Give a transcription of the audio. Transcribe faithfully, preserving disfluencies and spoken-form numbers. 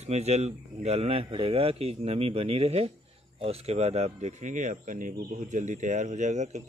इसमें जल डालना पड़ेगा कि नमी बनी रहे और उसके बाद आप देखेंगे आपका नींबू बहुत जल्दी तैयार हो जाएगा। क्योंकि।